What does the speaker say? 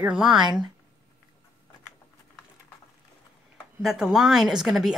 Your line, that the line is going to be